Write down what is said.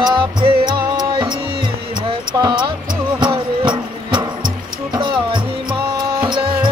पे आई है पाप हरनी, सुता हिमालय।